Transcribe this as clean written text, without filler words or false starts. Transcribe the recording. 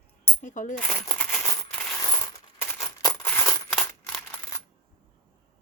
ให้เขาเลือกกัน